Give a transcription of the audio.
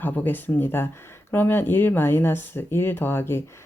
가보겠습니다. 그러면 1 마이너스 1 더하기.